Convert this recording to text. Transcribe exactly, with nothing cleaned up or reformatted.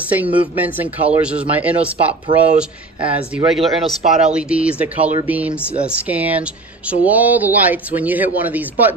Same movements and colors as my InnoSpot Pros, as the regular InnoSpot L E Ds, the color beams, uh, scans. So all the lights, when you hit one of these buttons,